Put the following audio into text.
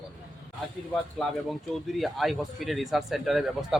আশীর্বাদ ক্লাব এবং Chowdhury eye hospital research সেন্টারের ব্যবস্থা।